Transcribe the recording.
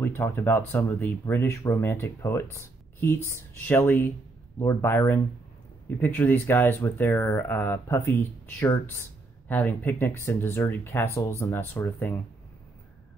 We talked about some of the British Romantic poets, Keats, Shelley, Lord Byron. You picture these guys with their puffy shirts, having picnics in deserted castles and that sort of thing.